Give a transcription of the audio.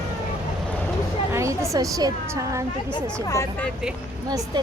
आणि इथे ससे आहेत, छानपैकी ससे आहेत बघा. मस्त.